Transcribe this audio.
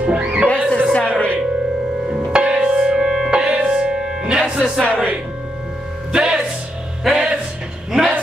Necessary. This is necessary. This is necessary.